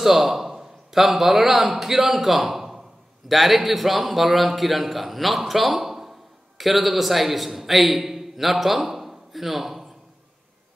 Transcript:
From Balaram Kiran Khan, directly from Balaram Kiran Khan, not from Kshirodakasai Vishnu, not from, you know,